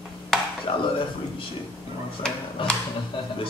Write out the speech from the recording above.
I love that freaky shit. You know what I'm saying?